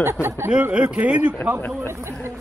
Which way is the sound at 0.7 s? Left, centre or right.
Centre.